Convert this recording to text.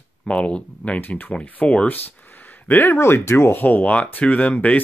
model 1924s. They didn't really do a whole lot to them.